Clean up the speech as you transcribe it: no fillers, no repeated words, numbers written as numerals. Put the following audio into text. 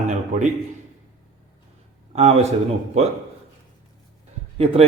മഞ്ഞൾപ്പൊടി, ആവശ്യത്തിന് ഉപ്പ്. ഇത്രയും.